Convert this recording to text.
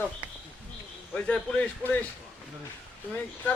ওই যে police, police, তুমি।